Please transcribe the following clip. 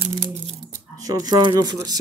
So I'm trying to go for the